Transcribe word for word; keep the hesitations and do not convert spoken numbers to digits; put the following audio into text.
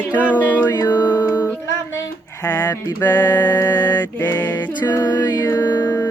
To you. อีกรอบนึง Happy birthday to you.